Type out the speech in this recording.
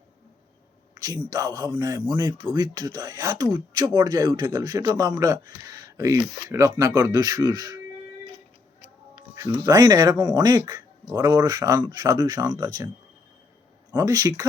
চিন্তা ভাবনায়, মনের পবিত্রতায় এত উচ্চ পর্যায়ে উঠে গেল, সেটা তো আমরা ওই রত্নাকর দস্যুর, শুধু তাই না, এরকম অনেক বড় বড় সাধু শান্ত আছেন। আমাদের শিক্ষা।